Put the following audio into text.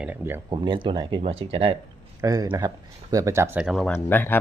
เนี่ยเดี๋ยวผมเน้นตัวไหนพี่สมาชิกจะได้ นะครับ เพื่อไปจับใส่กำลังวันนะถ้า